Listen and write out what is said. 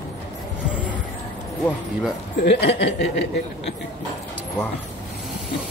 Wah, gila. Wah.